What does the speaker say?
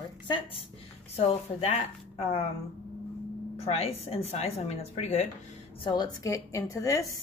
cents. So for that price and size, I mean, that's pretty good. So let's get into this.